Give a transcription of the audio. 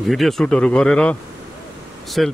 Video सुटहरू गरेर।